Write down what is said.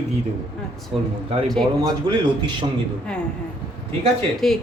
দিয়ে দেবো। আচ্ছা। ওর মধ্যে। আর এই বড় মাছগুলি লতির সঙ্গে দেবো। হ্যাঁ হ্যাঁ, ঠিক আছে। ঠিক।